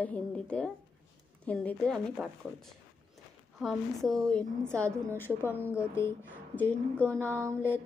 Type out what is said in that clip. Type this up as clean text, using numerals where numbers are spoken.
হিন্দিতে আমি পাঠ করছি। हम सो इन साधुन सुपंगति जिनको नाम।